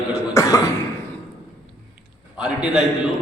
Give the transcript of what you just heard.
ఇక్కడికి వచ్చి అరటి రైతులు.